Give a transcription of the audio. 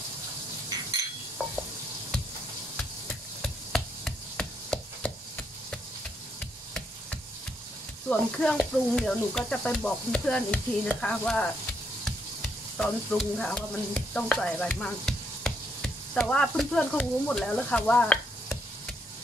ส่วนเครื่องปรุงเดี๋ยวหนูก็จะไปบอกเพื่อนๆอีกทีนะคะว่า ตอนปรุงค่ะว่ามันต้องใส่อะไรมั่ง แต่ว่าเพื่อนๆคงรู้หมดแล้วแล้วค่ะว่า